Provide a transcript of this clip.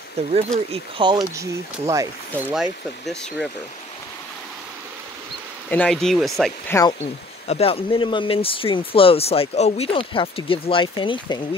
The river ecology life, the life of this river. And ID was like pouting about minimum instream flows, like, oh, we don't have to give life anything.